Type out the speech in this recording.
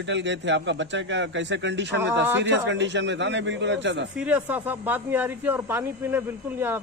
Hospital गए थे, आपका बच्चा क्या कैसे कंडीशन में था? सीरियस कंडीशन में था? नहीं, बिल्कुल अच्छा था। सीरियस था सब, बात नहीं आ रही थी और पानी पीने बिल्कुल नहीं आ रहा।